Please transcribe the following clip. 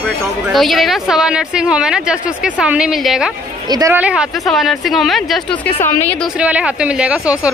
तो ये देखना सवा नर्सिंग होम है ना, जस्ट उसके सामने मिल जाएगा। इधर वाले हाथ पे सवा नर्सिंग होम है, जस्ट उसके सामने ये दूसरे वाले हाथ पे मिल जाएगा 100-100।